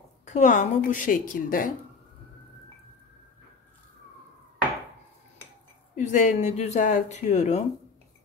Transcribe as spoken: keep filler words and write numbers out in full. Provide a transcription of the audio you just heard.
Kıvamı bu şekilde. Üzerini düzeltiyorum.